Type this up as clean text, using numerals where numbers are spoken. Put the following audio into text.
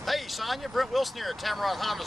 Hey Sonia, Brent Wilson here at Tameron Honda.